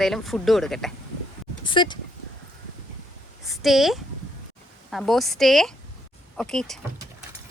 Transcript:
എന്തായാലും ഫുഡ് കൊടുക്കട്ടെ. Sit, stay, Bo, stay. Okay.